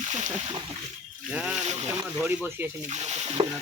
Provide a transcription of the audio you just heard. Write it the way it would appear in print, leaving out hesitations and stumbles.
হ্যাঁ, লোককে আমরা ধরি বসিয়েছি।